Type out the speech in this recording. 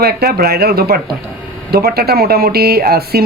একটা ব্রাইডাল দোপাট্টা। দোপাট্টাটা মোটামুটি।